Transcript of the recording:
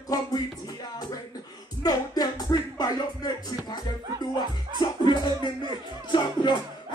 Come with TRN. Now them bring biometric again to do a chop your enemy, chop your.